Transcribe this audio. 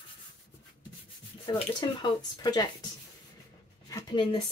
So I've got the Tim Holtz project happening this